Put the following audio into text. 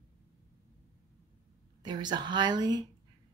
There is a highly